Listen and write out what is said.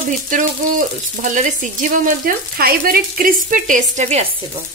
ଭିତରକୁ ଭଲରେ ସିଝିବ ମଧ୍ୟ, ଖାଇବାରେ କ୍ରିସ୍ପି ଟେଷ୍ଟଟା ବି ଆସିବ।